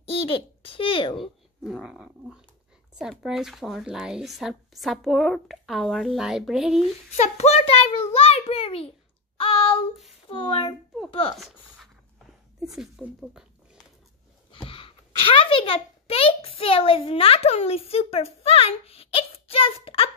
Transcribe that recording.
Eat it too. Oh. Surprise for life. Support our library. Support our library. All for books. This is good book. Having a bake sale is not only super fun, it's just a